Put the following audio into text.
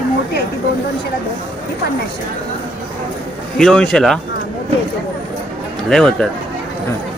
मोठी आहे ती 200-200ला दोन, ही 50. ही 200ला? हा, मोठी आहे ती दोन. लय होतात.